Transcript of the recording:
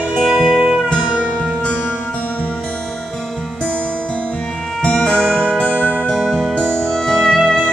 (no speech)